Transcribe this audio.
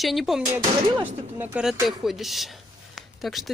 Я не помню, я говорила, что ты на карате ходишь. Так что